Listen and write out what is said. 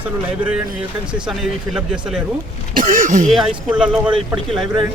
అసలు librarian vacancies అనేవి fill up చేస్తలేరు. ఏ హై స్కూళ్ళల్లో కూడా ఇప్పటికీ లైబ్రరీ.